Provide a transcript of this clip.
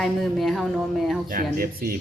ายมือแม่เฮาเนาะ แม่เฮาเขียน ย่าน FC